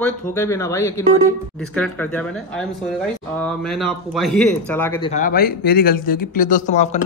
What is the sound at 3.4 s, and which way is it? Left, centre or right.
Speech, centre.